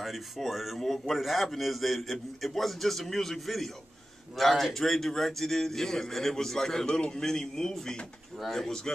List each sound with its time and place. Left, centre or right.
0.5 s speech: centre
0.7 s a man's voice: centre
6.9 s a man's voice: left
7.2 s a man's voice: centre
8.4 s a man's voice: centre
8.6 s a man's voice: centre